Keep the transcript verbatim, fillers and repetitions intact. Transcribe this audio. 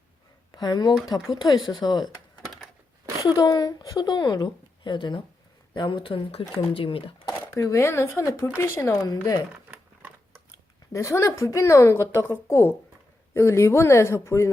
발목 다 붙어 있어서 수동, 수동으로 해야 되나? 네, 아무튼 그렇게 움직입니다. 그리고 얘는 손에 불빛이 나오는데, 내 손에 불빛 나오는 것 똑같고 여기 리본에서 불이